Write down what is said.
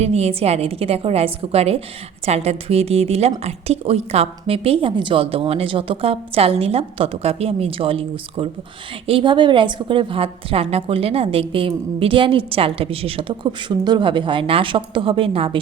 নিয়েছি। আর এদিকে দেখো রাইস কুকারে চালটা ধুয়ে দিয়ে দিলাম, আর ঠিক ওই কাপ মেপেই আমি জল দেবো, মানে যত কাপ চাল নিলাম তত কাপই আমি জল ইউজ করব। এইভাবে রাইস কুকারে ভাত রান্না করলে না দেখবে বিরিয়ানির চালটা বিশেষত খুব সুন্দরভাবে হয়, না শক্ত হবে না।